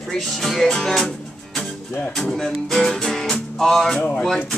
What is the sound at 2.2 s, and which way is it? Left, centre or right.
Music, centre.